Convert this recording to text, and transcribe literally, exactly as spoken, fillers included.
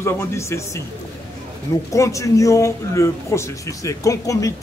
Nous avons dit ceci. Nous continuons le processus et concomitant.